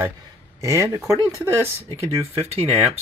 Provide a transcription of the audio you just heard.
And according to this, it can do 15 amps.